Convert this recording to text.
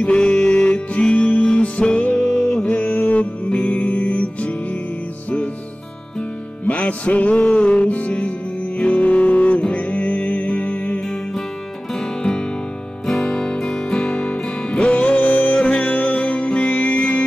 You, so help me, Jesus. My soul's in your hand. Lord, help me.